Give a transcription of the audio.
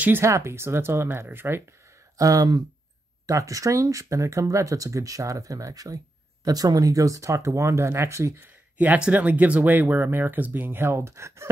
She's happy, so that's all that matters, right? Doctor Strange, Benedict Cumberbatch, that's a good shot of him, actually. That's from when he goes to talk to Wanda, and actually he accidentally gives away where America's being held.